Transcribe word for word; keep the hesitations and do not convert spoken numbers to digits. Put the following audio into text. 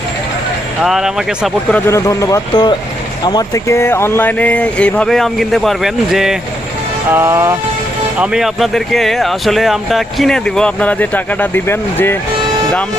আর আমাকে সাপোর্ট করার জন্য ধন্যবাদ। তো আমার থেকে অনলাইনে এইভাবে আম কিনতে পারবেন যে আহ, আমি আপনাদেরকে আসলে আমটা কিনে দিব, আপনারা যে টাকাটা দিবেন, যে দাম।